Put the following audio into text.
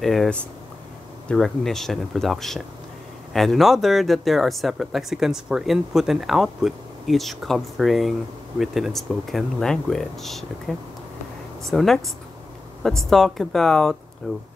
Is the recognition and production. And another, that there are separate lexicons for input and output, each covering written and spoken language. Okay, so next, let's talk about